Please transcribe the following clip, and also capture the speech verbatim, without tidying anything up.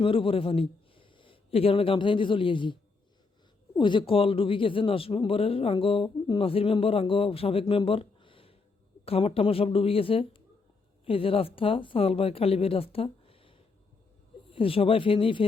সীমার উপরে পানি, এই কারণে গামছা নিতে চলে গেছি। ওই যে কল ডুবি গেছে নাসির মেম্বারের আঙ্গ, নাসির মেম্বার আঙ্গ সাবেক মেম্বার, খামার টামার সব ডুবে গেছে। এই যে রাস্তা, সালবাই কালীবের রাস্তা, সবাই ফেনি।